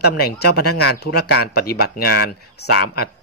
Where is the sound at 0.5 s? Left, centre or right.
Left.